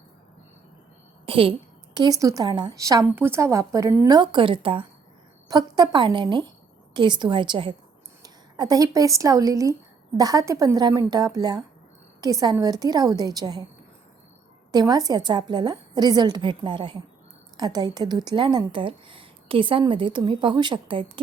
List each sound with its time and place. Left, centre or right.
1.2 s a woman's voice: right
14.7 s a woman's voice: centre